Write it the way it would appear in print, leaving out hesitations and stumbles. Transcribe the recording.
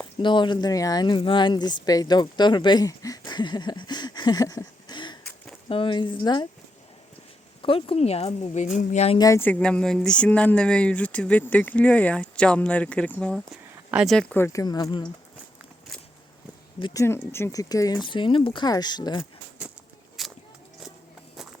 Doğrudur yani mühendis bey, doktor bey. O yüzden korkum ya bu benim. Yani gerçekten böyle dışından da böyle rutubet dökülüyor ya, camları kırık falan. Acayip korkuyorum ben bundan. Bütün çünkü köyün suyunu bu karşılıyor.